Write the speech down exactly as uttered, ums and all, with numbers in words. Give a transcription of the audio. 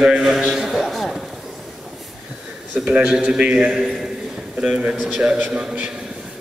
Very much. It's a pleasure to be here. I don't go to church much.